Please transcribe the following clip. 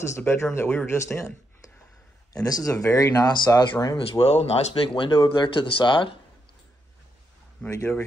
This is the bedroom that we were just in. And this is a very nice size room as well. Nice big window over there to the side. I'm going to get over